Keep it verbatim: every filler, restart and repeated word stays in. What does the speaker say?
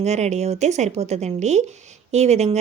Ready అవుతే సరిపోతుందండి. ఈ విధంగా.